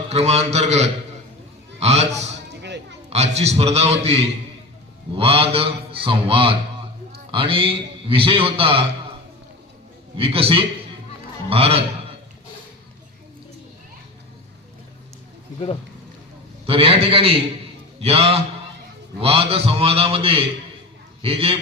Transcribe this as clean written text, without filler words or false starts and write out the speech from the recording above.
क्रमांतर्गत आजची स्पर्धा होती वाद संवाद आणि विषय होता विकसित भारत. तर या ठिकाणी या वाद संवादामध्ये हे जे